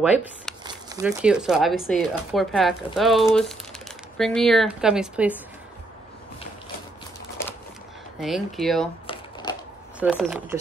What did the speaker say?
Wipes. These are cute. So obviously a 4-pack of those. Bring me your gummies, please. Thank you. So this is just